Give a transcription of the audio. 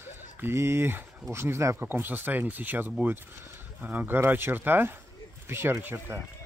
И уж не знаю, в каком состоянии сейчас будет гора Черта, пещера Черта.